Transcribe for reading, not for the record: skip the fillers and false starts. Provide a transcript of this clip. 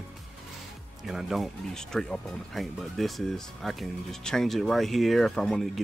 And I don't be straight up on the paint, but this is, I can just change it right here if I want to get